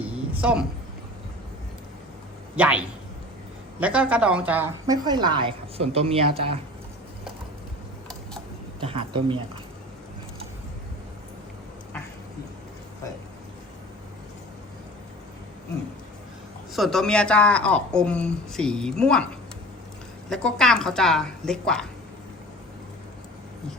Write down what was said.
ส้ม ใหญ่ แล้วก็กระดองจะไม่ค่อยลายครับ ส่วนตัวเมียจะหาตัวเมียก่อน อ่ะ เปิด ส่วนตัวเมียจะออกอมสีม่วง แล้วก็กล้ามเขาจะเล็กกว่า